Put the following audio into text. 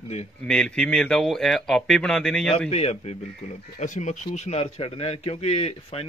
میل فیمیل دا، اوہ ایہہ آپے بناندے نیں یا تسیں؟ آپے، آپے، بالکل آپے۔ اسیں مخصوص نر چھڈنے آں کیونکہ فائنل۔